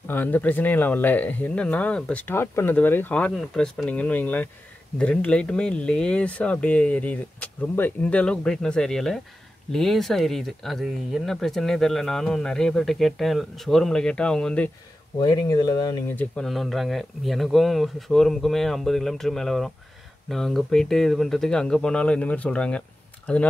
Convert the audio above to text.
அந்த பிரச்சனையெல்லாம் வரல. என்னென்னா இப்போ ஸ்டார்ட் பண்ணது வரை ஹார்ன் ப்ரெஸ் பண்ணிங்கன்னு வைங்களேன், இந்த ரெண்டு லைட்டுமே லேசாக அப்படியே எரியுது. ரொம்ப இந்த அளவுக்கு பிரைட்னஸாக எரியலை, லேசாக எரியுது. அது என்ன பிரச்சனையே தெரில. நானும் நிறைய பேர்கிட்ட கேட்டேன், ஷோரூமில் கேட்டால் அவங்க வந்து ஒயரிங் இதில் தான் நீங்கள் செக் பண்ணணுன்றாங்க. எனக்கும் ஷோரூமுக்குமே 50 கிலோமீட்டர் மேலே வரும். நான் அங்கே போயிட்டு இது பண்ணுறதுக்கு அங்கே போனாலும் இந்த மாதிரி சொல்கிறாங்க. அதனால.